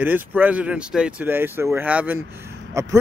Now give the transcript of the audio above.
It is President's Day today, so we're having a pretty